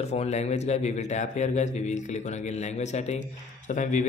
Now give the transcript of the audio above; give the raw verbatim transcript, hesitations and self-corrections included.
Phone language guys, we will tap here guys, we will click on again language setting. So friend, we will